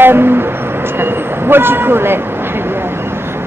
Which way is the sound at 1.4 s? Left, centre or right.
Right.